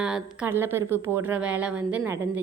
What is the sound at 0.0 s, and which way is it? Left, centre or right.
A woman's voice, centre.